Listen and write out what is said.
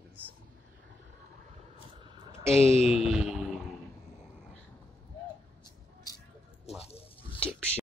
A. Well, dipshit.